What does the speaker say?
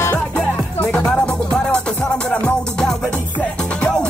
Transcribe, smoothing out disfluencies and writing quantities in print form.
Like that. 내가 바라보고 바래왔던 사람들아 모두 다 ready set go.